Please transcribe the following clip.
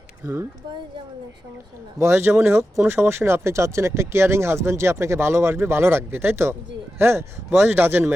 হুম। বয়স যেমন হোক সমস্যা না। বয়স যেমনই হোক কোনো সমস্যা নেই। আপনি চাচ্ছেন একটা কেয়ারিং হাজব্যান্ড যে আপনাকে ভালোবাসবে, ভালো রাখবে, তাই তো? জি। হ্যাঁ, বয়স ডাজেন্ট।